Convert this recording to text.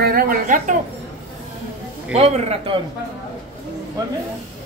El gato. Pobre ratón. Pues mira.